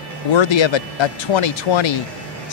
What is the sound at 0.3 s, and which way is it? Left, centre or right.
Speech, left.